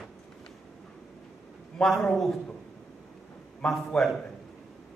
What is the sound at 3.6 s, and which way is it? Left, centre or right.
Speech, centre.